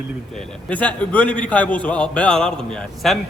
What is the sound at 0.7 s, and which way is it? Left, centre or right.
A man's voice, centre.